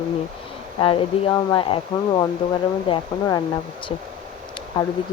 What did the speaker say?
নিয়ে। আর এদিকে আমার মা এখনও অন্ধকারের মধ্যে এখনও রান্না করছে। আর ওদিকে।